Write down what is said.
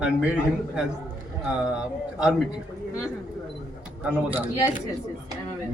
And made him as army chief. Kannavadas. Yes, I'm aware.